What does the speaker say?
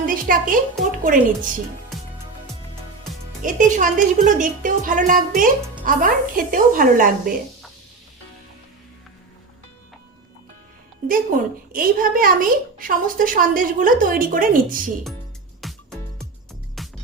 সন্দেশটাকে coat করে নিচ্ছি। এতে সন্দেশগুলো দেখতেও ভালো লাগবে, আবার খেতেও ভালো লাগবে। দেখুন, এইভাবে আমি সমস্ত সন্দেশগুলো তৈরি করে নিচ্ছি।